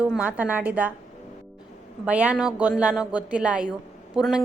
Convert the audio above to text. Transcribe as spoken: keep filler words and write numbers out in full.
ಮಾತನಾಡಿದ. ಭಯಾನೋ ಗೊಂದಲನೋ ಗೊತ್ತಿಲ್ಲ ಅಯ್ಯು. ಪೂರ್ಣಂಗೆ.